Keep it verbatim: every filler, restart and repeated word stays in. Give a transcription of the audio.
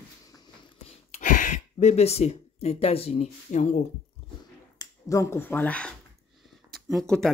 B B C na États-Unis yango. Donc voilà, okota.